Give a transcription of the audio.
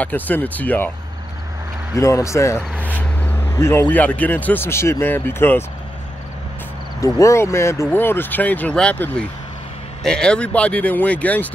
I can send it to y'all. You know what I'm saying? We got to get into some shit, man, because the world, man, the world is changing rapidly. And everybody didn't win gangster.